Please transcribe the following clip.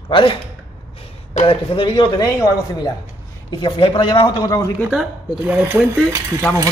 ¿Vale? En la descripción del vídeo lo tenéis o algo similar. Y si os fijáis por allá abajo tengo otra borriqueta que tenía en el puente, quitamos.